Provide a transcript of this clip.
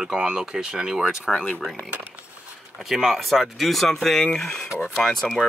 To go on location anywhere. It's currently raining. I came outside to do something or find somewhere.